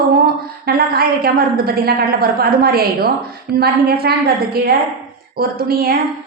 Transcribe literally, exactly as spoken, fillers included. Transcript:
நல்லா காய வைக்காமல் இருந்து பார்த்தீங்களா கடலைப்பருப்பு, அது மாதிரி ஆகிடும். இந்த மாதிரி நீங்கள் ஃபேன் காற்று கீழே ஒரு துணியை.